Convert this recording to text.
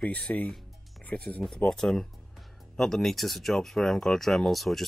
USB-C fitted into the bottom. Not the neatest of jobs, but I haven't got a Dremmel, so I just